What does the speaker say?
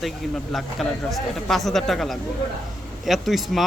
কিংবা black colour ড্রেসটা, এটা 5000 টাকা লাগবে। এত স্মার্ট।